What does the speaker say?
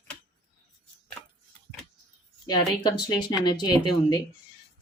Yeah, reconciliation energy అయితే ఉంది.